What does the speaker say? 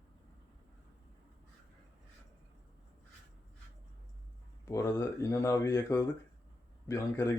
Bu arada İnan abiyi yakaladık. Bir Ankara.